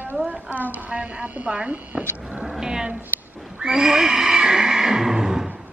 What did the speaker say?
So, I'm at the barn and my horse.